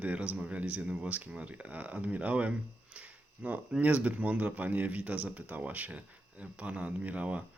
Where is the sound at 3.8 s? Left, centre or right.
Right.